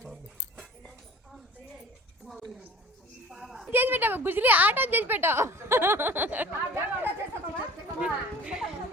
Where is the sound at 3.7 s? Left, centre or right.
Right.